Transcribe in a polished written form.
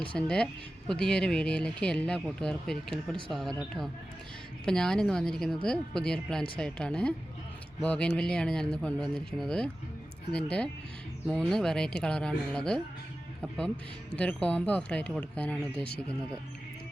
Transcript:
ന്റെ പുതിയൊരു വീഡിയോയിലേക്ക് എല്ലാ കൂട്ടുകാർക്കും ഒരിക്കൽ കൂടി സ്വാഗതം കേട്ടോ. അപ്പോൾ ഞാനിന്ന് വന്നിരിക്കുന്നത് പുതിയൊരു പ്ലാന്റ്സ് ആയിട്ടാണ്. ബോഗൈൻവില്ലയാണ് ഞാനിന്ന് കൊണ്ടുവന്നിരിക്കുന്നത്. ഇതിന്റെ 3 വെറൈറ്റി കളറാണുള്ളത്. അപ്പം ഇതൊരു കോംബോ ഓഫറായിട്ട് കൊടുക്കാനാണ് ഉദ്ദേശിക്കുന്നത്.